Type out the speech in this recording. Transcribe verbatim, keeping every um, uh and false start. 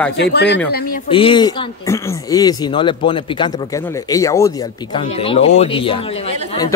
Aquí hay premio. Y, y si no le pone picante, porque no le, ella odia el picante, lo odia. Entonces,